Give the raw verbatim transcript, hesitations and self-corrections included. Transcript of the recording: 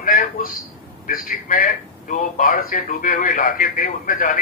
हमने उस डिस्ट्रिक्ट में जो बाढ़ से डूबे हुए इलाके थे उनमें जाने।